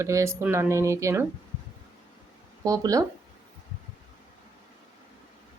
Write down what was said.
ఒకటి వేసుకున్నాను నేనైతేను పోపులో.